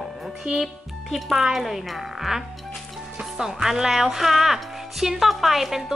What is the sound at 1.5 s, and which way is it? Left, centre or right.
A child's voice, centre.